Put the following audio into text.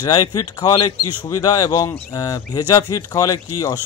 Dry feed খাওয়ালে কি সুবিধা এবং ভেজা ফিড খাওয়ালে কি।